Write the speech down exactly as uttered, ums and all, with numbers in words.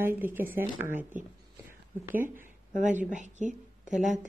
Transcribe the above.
لكسر عادي. Okay، فباجي بحكي ثلاثة.